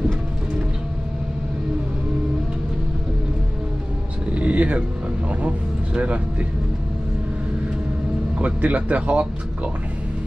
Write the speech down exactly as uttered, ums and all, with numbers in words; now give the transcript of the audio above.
Siihen, oho, se lähti. Koitti lähteä hatkaan.